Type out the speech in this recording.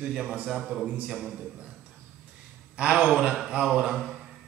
Yamasá, provincia de Monte Plata. Ahora.